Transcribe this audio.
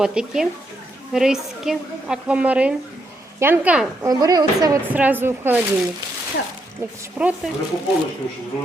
Котики, риски, аквамарин. Янка, бери оце от сразу в холодильник. Так. От шпроти. По полочкам, щоб.